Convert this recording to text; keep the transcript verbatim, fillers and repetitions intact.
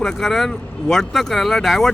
प्रकरण वळतं करायला, डायव्हर्ट.